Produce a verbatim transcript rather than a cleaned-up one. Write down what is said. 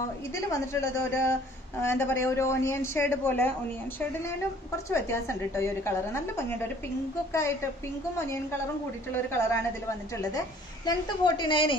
ഇതിൽ വന്നിട്ടുള്ളത് ഒരു എന്താ പറയുക, ഒരു ഓനിയൻ ഷെയ്ഡ് പോലെ, ഓനിയൻ ഷെയ്ഡിനാലും കുറച്ച് വ്യത്യാസമുണ്ട് കേട്ടോ ഈ ഒരു കളർ. നല്ല ഭംഗിയുണ്ട്. ഒരു പിങ്കൊക്കെ ആയിട്ട്, പിങ്കും ഒനിയൻ കളറും കൂടിയിട്ടുള്ള ഒരു കളറാണ് ഇതിൽ വന്നിട്ടുള്ളത്. Length forty nine.